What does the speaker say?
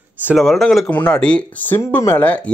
சில வருடங்களுக்கு முன்னாடி சிம்பு மேலே